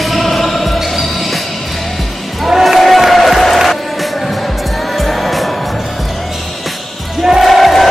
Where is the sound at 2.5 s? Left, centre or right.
Centre.